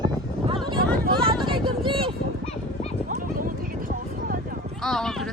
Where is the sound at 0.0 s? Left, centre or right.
Centre.